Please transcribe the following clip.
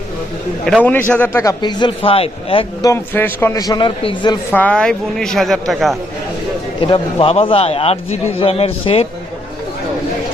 এটা 19,000 টাকা। পিক্সেল 5, একদম ফ্রেশ কন্ডিশনের পিক্সেল 5, 19,000 টাকা। এটা ভাবা যায়? 8 জিবি র্যামের সেট।